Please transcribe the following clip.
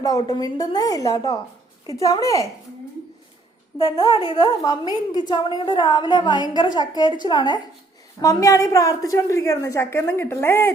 Doubt മിണ്ടുന്നേ ഇല്ല കേട്ടോ. കിച്ചാമണിയേ, ഇതെന്നതാടി ഇത്? മമ്മിയും കിച്ചാമണിയും കൂടെ രാവിലെ ഭയങ്കര ചക്കയരിച്ചിലാണേ. മമ്മിയാണെങ്കിൽ പ്രാർത്ഥിച്ചോണ്ടിരിക്കുകയായിരുന്നു, ചക്കയൊന്നും കിട്ടല്ലേ.